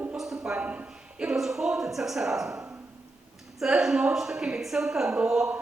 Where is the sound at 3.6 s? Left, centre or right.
Centre.